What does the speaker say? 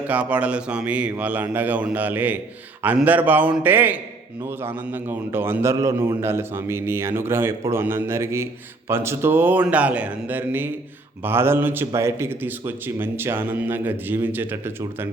కాపాడాలి స్వామి, వాళ్ళ అండగా ఉండాలి. అందరు బాగుంటే నువ్వు ఆనందంగా ఉంటావు, అందరిలో నువ్వు ఉండాలి స్వామి. నీ అనుగ్రహం ఎప్పుడు అందరికీ పంచుతూ ఉండాలి, అందరినీ బాధల నుంచి బయటికి తీసుకొచ్చి మంచి ఆనందంగా జీవించేటట్టు చూడుతాను.